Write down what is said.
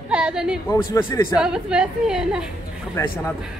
Qaadanin. Waa waswaasinaysaa. Waa waswaasiyeena. Ka baxaysan hadda.